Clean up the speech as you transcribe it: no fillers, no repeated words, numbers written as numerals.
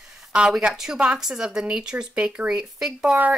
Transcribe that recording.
We got 2 boxes of the Nature's Bakery Fig Bar.